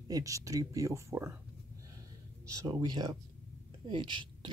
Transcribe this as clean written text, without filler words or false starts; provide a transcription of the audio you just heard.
H3PO4. So we have H3.